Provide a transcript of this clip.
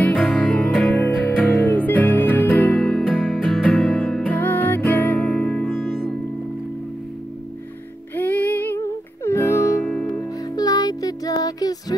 Crazy again. Pink moon, light the darkest.